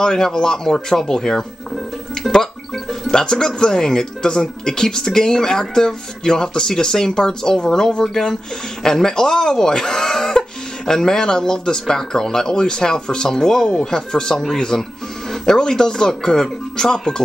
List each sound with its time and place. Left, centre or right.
0.0 s speech: centre
3.1 s speech: centre